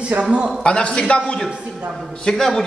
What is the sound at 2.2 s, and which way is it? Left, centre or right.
Speech, centre.